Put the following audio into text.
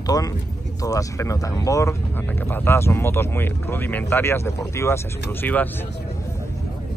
Todas freno tambor, arranque patadas, son motos muy rudimentarias, deportivas, exclusivas.